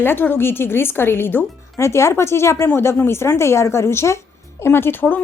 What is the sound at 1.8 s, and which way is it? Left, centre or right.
A woman's voice, left.